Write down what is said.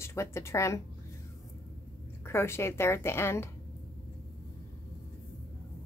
With the trim crocheted there at the end.